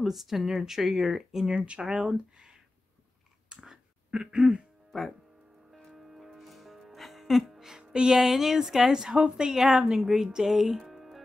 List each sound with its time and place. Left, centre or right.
0.0 s speech: centre
1.5 s speech: right
3.4 s a sound: centre
5.9 s music: centre
7.7 s music: centre
8.2 s speech: centre